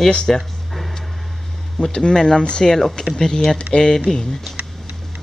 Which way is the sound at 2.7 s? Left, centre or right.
Centre.